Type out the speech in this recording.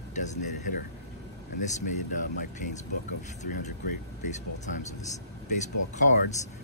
Designated hitter. And this made Mike Payne's book of 300 great baseball times of this baseball cards.